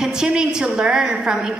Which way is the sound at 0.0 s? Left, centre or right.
Centre.